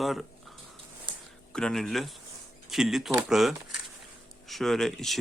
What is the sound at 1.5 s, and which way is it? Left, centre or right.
Speech, centre.